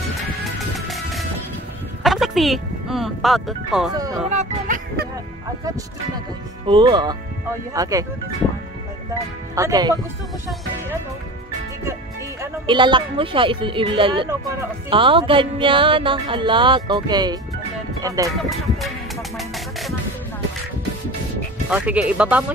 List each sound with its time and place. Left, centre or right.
0.1 s music: centre
2.0 s speech: centre
3.9 s speech: centre
4.3 s speech: right
6.6 s speech: centre
9.6 s speech: centre
12.4 s speech: centre
18.8 s music: centre
21.6 s speech: centre